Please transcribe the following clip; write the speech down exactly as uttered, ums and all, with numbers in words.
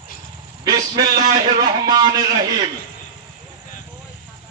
বিসমিল্লাহির রহমানির রহিম।